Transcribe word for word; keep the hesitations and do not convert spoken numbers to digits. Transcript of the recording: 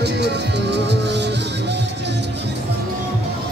Por favor.